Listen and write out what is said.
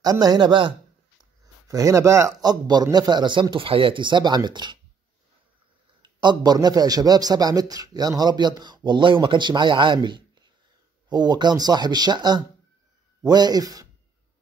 اما هنا بقى، فهنا بقى أكبر نفق رسمته في حياتي 7 متر. أكبر نفق يا شباب 7 متر، يا نهار أبيض والله. وما كانش معايا عامل، هو كان صاحب الشقة واقف.